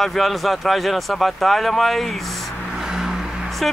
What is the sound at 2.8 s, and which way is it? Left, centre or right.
Vehicle, centre.